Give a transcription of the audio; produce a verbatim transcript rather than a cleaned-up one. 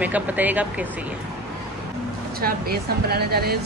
Makeup बताइएगा आप कैसी है। अच्छा, बेस हम बनाने जा रहे हैं।